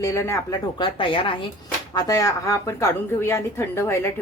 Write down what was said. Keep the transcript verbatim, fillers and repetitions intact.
नाही, आपला ढोकळा तयार आहे. आता हा आपण काढून घेऊया आणि थंड व्हायला ठेवू.